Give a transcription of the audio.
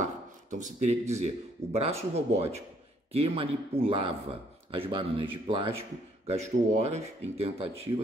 Então você teria que dizer, o braço robótico que manipulava as bananas de plástico gastou horas em tentativa.